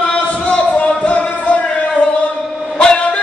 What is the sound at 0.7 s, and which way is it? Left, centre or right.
Music, left.